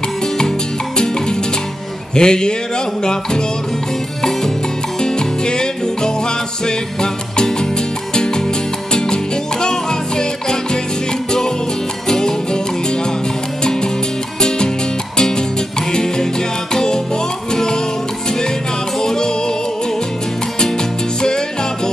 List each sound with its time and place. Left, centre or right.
0.9 s music: left
5.0 s music: left
12.1 s music: left
15.1 s music: left
18.9 s music: left